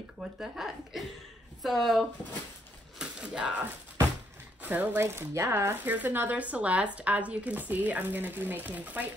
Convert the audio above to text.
What the heck? So yeah. So like, yeah, here's another Celeste. As you can see, I'm gonna be making quite